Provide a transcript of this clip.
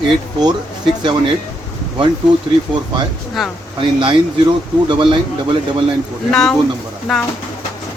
84678 12345 आणि 9029988994. नाव? दोन नंबर आहे. नाव?